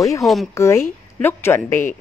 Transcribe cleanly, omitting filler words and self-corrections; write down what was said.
Tối hôm cưới, lúc chuẩn bị.